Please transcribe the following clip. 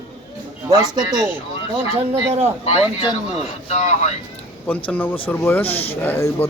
বয়স কত? 55। 55 বছর বয়স এই।